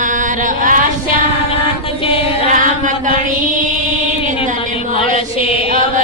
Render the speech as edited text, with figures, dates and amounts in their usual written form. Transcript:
આશા રાખજે રામ તણી, તને મળશે.